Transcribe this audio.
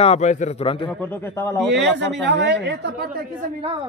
Para este restaurante. Me acuerdo que estaba la otra. Bien, se miraba, esta parte de aquí se miraba.